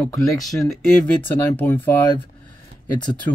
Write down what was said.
Collection. If it's a 9.5, it's a